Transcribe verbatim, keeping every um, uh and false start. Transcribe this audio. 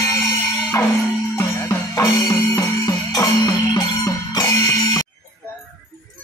(no speech)